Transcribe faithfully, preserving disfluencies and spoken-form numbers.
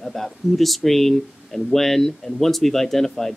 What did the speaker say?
about who to screen and when, and once we've identified.